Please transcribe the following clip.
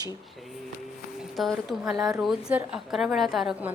तर तुम्हाला रोज जर 11 वेळा तारक मंत्र.